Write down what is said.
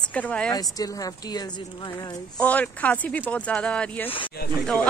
करवाया। I still have tears in my eyes. और खांसी भी बहुत ज़्यादा आ रही है। तो।